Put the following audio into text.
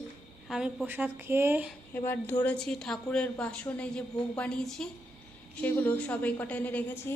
আমি প্রসাদ খেয়ে এবার ধরেছি ঠাকুরের বাসন, এই যে ভোগ বানিয়েছি সেগুলো সব এই কটা এনে রেখেছি।